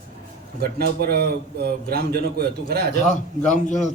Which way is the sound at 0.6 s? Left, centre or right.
Right.